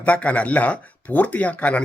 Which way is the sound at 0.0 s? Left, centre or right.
Left.